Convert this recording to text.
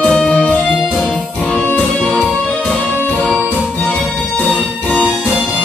(no speech)